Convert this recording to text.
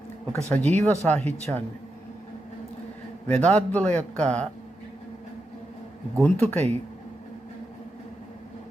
ఒక సజీవ సాహిత్యాన్ని, వేదార్థుల యొక్క గొంతుకై.